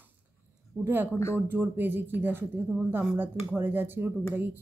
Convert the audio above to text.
উঠে এখন তো ওর জোর পেয়েছে খিদা। সত্যি কথা বলতে আমরা তো ঘরে যাচ্ছিল টুকিটাকি।